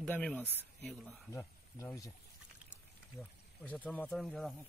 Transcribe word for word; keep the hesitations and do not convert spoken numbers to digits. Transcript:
দামি মাছ এগুলো। যা যা হয়েছে, যা ওইসব তোর মাথার আমি।